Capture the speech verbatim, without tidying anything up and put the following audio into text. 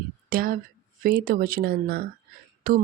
त्या वेदवचनांना तो.